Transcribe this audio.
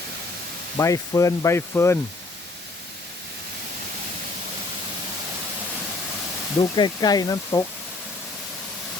ใบเฟิร์นใบเฟิร์น ดูใกล้ๆน้ำตก